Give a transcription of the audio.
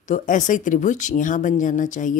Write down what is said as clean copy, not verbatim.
तो ऐसा ही त्रिभुज यहाँ बन जाना चाहिए।